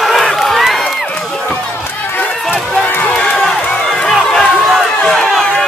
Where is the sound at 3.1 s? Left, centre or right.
Centre.